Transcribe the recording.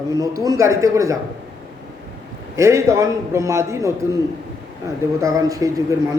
আমি নতুন গাড়িতে করে যাব। এই তখন ব্রহ্মাদি নতুন দেবতাগণ সেই যুগের মানুষ।